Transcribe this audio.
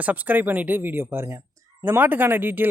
Subscribe பண்ணிவிட்டு video பாருங்கள். இந்த மாட்டுக்கான டீட்டெயில்.